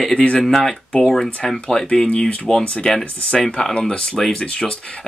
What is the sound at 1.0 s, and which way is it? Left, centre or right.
Speech, centre.